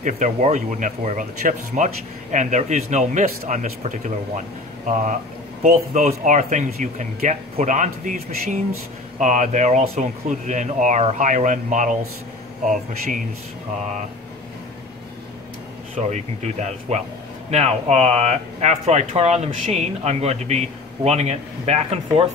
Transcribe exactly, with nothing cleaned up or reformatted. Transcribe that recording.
If there were, you wouldn't have to worry about the chips as much, and there is no mist on this particular one. Uh, both of those are things you can get put onto these machines. Uh, they are also included in our higher end models of machines, uh, so you can do that as well. Now, uh, after I turn on the machine, I'm going to be running it back and forth.